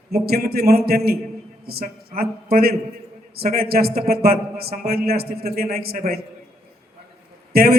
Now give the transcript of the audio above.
मुख्यमंत्री म्हणून त्यांनी आजपर्यंत सगळ्यात जास्त पदभार सांभाळलेले असतील तर ते नाईक साहेब आहेत. त्यावेळी.